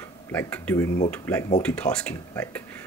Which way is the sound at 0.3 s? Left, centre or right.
Centre.